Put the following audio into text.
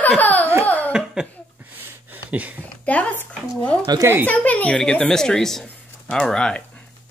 That was cool. Okay, you want to get the mysteries? All right.